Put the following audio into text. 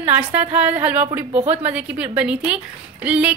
नाश्ता था, हलवा पूड़ी बहुत मज़े की बनी थी।